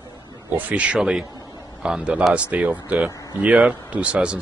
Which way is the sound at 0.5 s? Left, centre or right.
Centre.